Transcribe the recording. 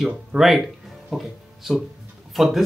Right? Okay, so for this